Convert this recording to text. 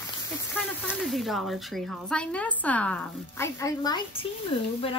It's kind of fun to do Dollar Tree hauls. I miss them. I like Temu, but